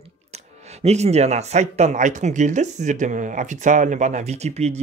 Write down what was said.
Негізінде ана сайттан айтқым келді сіздерде, официально ана Википедия.